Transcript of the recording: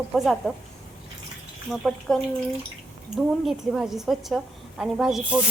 सोपं जातं. मग पटकन धुवून घेतली भाजी स्वच्छ आणि भाजी फोडणी.